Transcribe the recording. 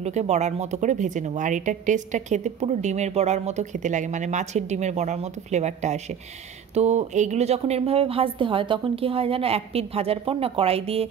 বড়ার মতো করে ভেজে নেবো। আর এটার টেস্টটা খেতে পুরো ডিমের বড়ার মতো খেতে লাগে, মানে মাছের ডিমের বড়ার মতো ফ্লেভারটা আসে। তো এইগুলো যখন এরমভাবে ভাজতে হয় তখন কি হয় জানো, এক পিঠ ভাজার পর না কড়াই দিয়ে।